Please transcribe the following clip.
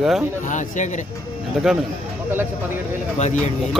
శేఖరే. ఎంత? 1,17,000. 17,000.